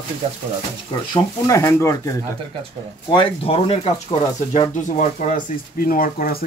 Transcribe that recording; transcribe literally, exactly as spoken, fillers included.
হাতের কাজ করা আছে, সম্পূর্ণ হ্যান্ড ওয়ার্কের, এটা হাতের কাজ করা, কয়েক ধরনের কাজ করা আছে, জারদোজি ওয়ার্ক করা আছে, স্পিন ওয়ার্ক করা আছে।